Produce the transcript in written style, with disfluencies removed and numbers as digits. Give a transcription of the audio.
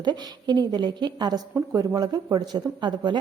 ഇനി ഇതിലേക്ക് 1/2 സ്പൂൺ കുരുമുളക് പൊടിച്ചതും അതുപോലെ